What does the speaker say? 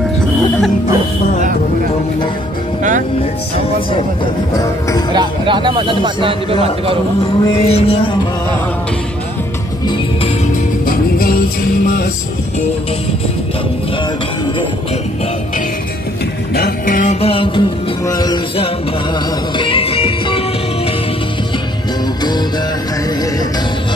Ha? Ra·na man·a man·a, indiba man·dikaro.